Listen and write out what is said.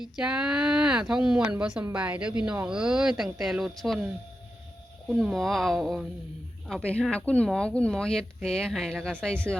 จ้า ทองม้วนบ่สำบายเด้อพี่น้องเอ้ย ตั้งแต่รถชน คุณหมอเอาไปหาคุณหมอ คุณหมอเฮ็ดแผลให้แล้วก็ใส่เสื้อ